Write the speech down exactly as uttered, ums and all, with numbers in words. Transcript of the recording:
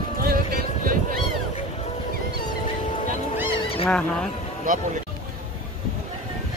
Ajá.